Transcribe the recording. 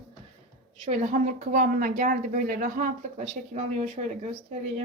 Şöyle hamur kıvamına geldi. Böyle rahatlıkla şekil alıyor. Şöyle göstereyim.